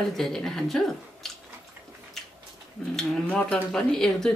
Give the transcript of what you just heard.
अलिक धेरै नै खान्छु। मटन पनि एक दुई।